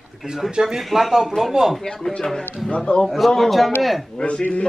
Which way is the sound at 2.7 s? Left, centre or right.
Left.